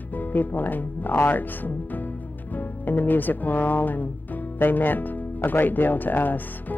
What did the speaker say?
People in the arts and in the music world, and they meant a great deal to us.